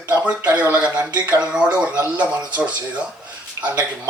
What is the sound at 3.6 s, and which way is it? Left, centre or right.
Speech, right.